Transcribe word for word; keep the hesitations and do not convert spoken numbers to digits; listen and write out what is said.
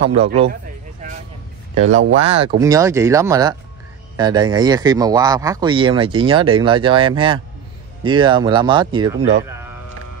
Không được luôn. Trời lâu quá cũng nhớ chị lắm rồi đó. À, đề nghị khi mà qua phát cái video này chị nhớ điện lại cho em ha. Với mười lăm ếch gì cũng được.